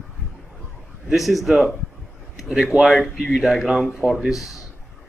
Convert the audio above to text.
This is the required PV diagram for this.